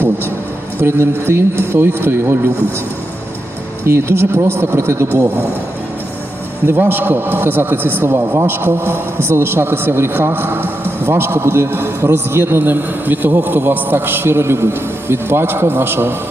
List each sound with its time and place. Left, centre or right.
0.8 s a man's voice: right
3.8 s speech: right
6.7 s a man's voice: right